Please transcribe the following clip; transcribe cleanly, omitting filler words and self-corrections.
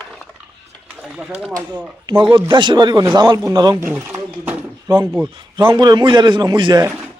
তোমাকে দেশের বাড়ি কোনে? জামালপুর না রংপুর? রংপুর। রংপুরের মুইজা রয়েছে না? মুইজা।